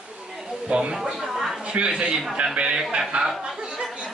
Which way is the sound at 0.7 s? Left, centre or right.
Right.